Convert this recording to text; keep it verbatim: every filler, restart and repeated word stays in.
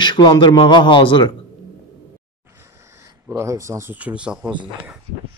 İşıqlandırmağa hazırıq. Bura Hövsan Südçülük sovxozudur.